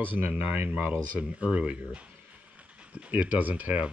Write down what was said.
2009 models and earlier, it doesn't have